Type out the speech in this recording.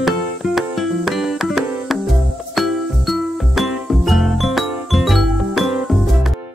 (no speech)